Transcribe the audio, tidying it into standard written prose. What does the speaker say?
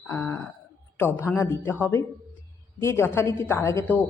টব ভাঙা দিতে হবে। দিয়ে যথারীতি তার আগে তো।